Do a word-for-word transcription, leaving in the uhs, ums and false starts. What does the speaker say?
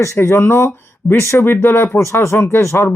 সেজন্য বিশ্ববিদ্যালয় প্রশাসনকে সর্ব।